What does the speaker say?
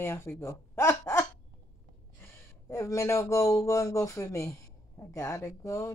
Mi haffi go. If mi nuh go, who gonna go fi mi? I gotta go.